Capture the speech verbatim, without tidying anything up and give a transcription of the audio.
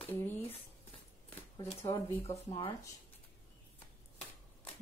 Aries for the third week of March.